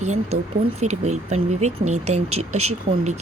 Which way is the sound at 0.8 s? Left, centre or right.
Right.